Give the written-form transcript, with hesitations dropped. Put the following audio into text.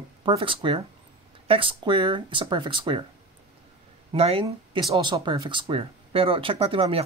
Perfect square. X square is a perfect square. 9 is also a perfect square. Pero check natin mamaya.